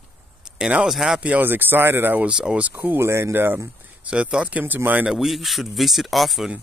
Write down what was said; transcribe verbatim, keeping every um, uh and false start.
And I was happy, I was excited, I was I was cool, and um, so a thought came to mind that we should visit often.